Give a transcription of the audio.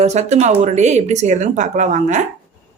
சத்து மாவு உருண்டையை எப்படி செய்கிறதுன்னு பார்க்கலாம் வாங்க.